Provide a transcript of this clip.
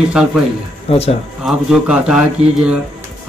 साल पहले। अच्छा। आप जो कहता है कि जो।